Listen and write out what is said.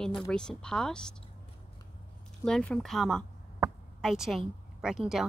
In the recent past. Learn from karma. 18. Breaking down.